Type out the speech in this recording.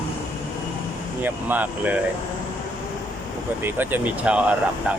เงียบมากเลย ปกติก็จะมีชาวอาหรับต่าง